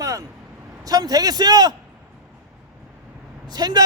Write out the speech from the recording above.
참 되겠어요? 생각.